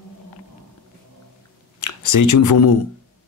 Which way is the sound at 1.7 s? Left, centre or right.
Left.